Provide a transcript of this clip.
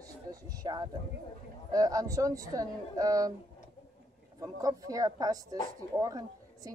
Das ist schade. Ansonsten vom Kopf her passt es, die Ohren sind